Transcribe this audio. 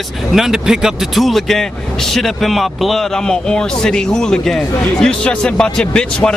None to pick up the tool again. Shit up in my blood, I'm an Orange City hooligan. You stressing about your bitch while